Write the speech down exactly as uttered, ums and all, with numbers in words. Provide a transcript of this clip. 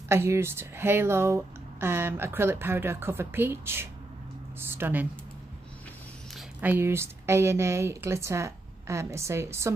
I used Halo um, acrylic powder cover peach, stunning. I used A and A glitter, um, it's a summer.